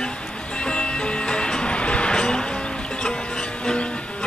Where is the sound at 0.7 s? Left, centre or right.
Left.